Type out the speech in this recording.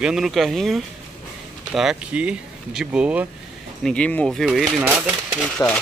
Chegando no carrinho, tá aqui de boa, ninguém moveu ele, nada. Ele tá.